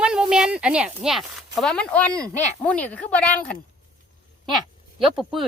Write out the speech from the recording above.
มันบ่แม่นอันเนี้ยเนี่ยเพราะว่ามันอ่อนเนี่ยหมู่นี่ก็คือบ่ดังคั่น เนี่ยเดี๋ยวปื้อ